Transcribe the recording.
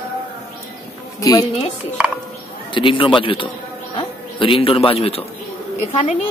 Mobile নিয়ে এসেছিস? Ringtone বাজবে তো। হ্যাঁ, রিংটোন বাজবে তো। এখানে নিয়ে।